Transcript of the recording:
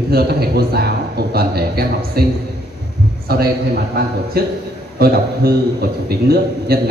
Thưa các thầy cô giáo cùng toàn thể các em học sinh, sau đây thay mặt ban tổ chức, tôi đọc thư của Chủ tịch nước nhân.